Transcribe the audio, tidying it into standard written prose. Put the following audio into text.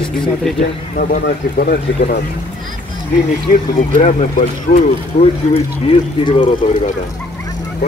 Смотрите. На бананчик, бананчик у нас. Синий кит, двухрядный, большой, устойчивый, без переворотов, ребята.